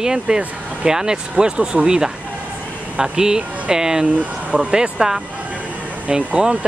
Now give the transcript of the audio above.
Que han expuesto su vida aquí en protesta en contra.